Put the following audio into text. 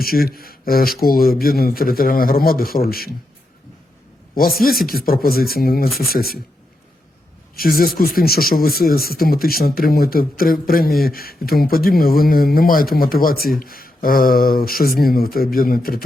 Чи школи об'єднаної територіальної громади Хорольщини. У вас є якісь пропозиції на цю сесію? Чи в зв'язку з тим, що ви систематично отримуєте премії і тому подібне, ви не маєте мотивації щось змінювати об'єднаної територіальної?